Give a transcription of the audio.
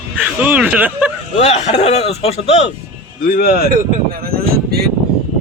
ও, সমস্যা তো দুইবার। ম্যানেজারের পেট।